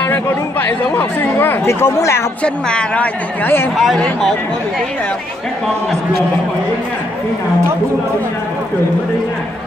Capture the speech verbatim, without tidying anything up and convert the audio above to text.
Cô đúng vậy, giống học sinh quá. Thì cô muốn làm học sinh mà. Rồi gửi em. Hai lấy một ở vị trí nào? Các con nhập rồi vẫn ngồi yên nha. Khi nào chú lên đi ra khỏi trường mới đi nha.